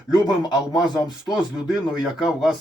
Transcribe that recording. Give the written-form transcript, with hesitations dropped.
Любим Алмазом 100 з людиною, яка власне.